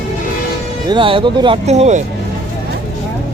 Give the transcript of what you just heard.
রিনা, এত দূর হাঁটতে হবে?